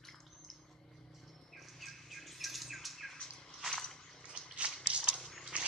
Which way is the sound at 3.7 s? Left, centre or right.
Centre.